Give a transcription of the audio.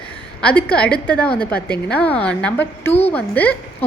அதுக்கு அடுத்ததாக வந்து பார்த்திங்கன்னா நம்பர் 2 வந்து.